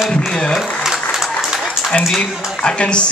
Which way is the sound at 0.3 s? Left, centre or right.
Centre.